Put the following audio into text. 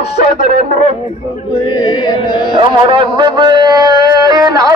الصدر مربضين.